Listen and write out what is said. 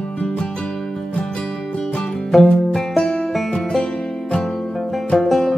(no speech)